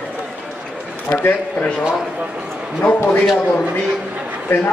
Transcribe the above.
Aquest tresor no podia dormir en.